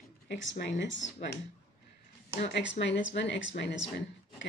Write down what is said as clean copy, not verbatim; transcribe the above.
X minus 1. Now x minus 1, x minus 1.